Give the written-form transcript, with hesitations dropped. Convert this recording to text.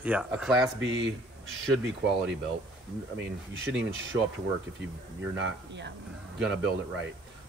A Class B should be quality built. I mean, you shouldn't even show up to work if you're not gonna build it right.